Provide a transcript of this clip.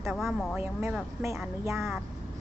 แต่ว่าหมอยังไม่แบบไม่อนุญาต